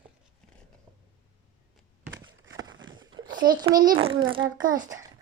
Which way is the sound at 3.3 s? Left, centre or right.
Right.